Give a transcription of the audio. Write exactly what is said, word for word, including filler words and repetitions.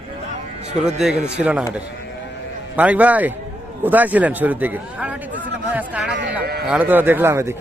শুরুর দিকে কিন্তু ছিল না হাটের। মানিক ভাই, কোথায় ছিলেন শুরুর দিকে? আরে তো দেখলাম এদিক।